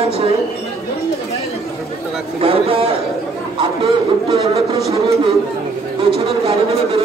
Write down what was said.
গাড়িটা আপনি একটু অন্যত্র সরিয়ে দিন, পেছনের গাড়িগুলো।